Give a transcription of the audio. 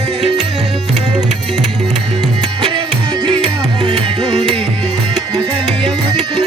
আরে বাঁধিয়া মায়া ডোরে কাদালিয়া মন।